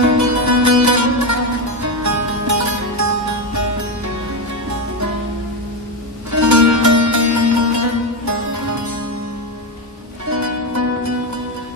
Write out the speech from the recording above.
(no speech)